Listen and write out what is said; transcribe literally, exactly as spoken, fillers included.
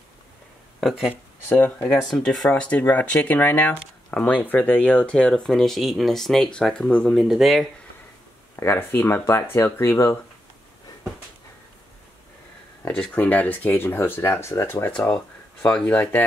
Okay, so I got some defrosted raw chicken right now. I'm waiting for the yellowtail to finish eating the snake so I can move him into there. I gotta feed my blacktail Cribo. I just cleaned out his cage and hosed it out, so that's why it's all foggy like that.